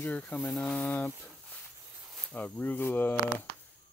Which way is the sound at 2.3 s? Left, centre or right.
Left.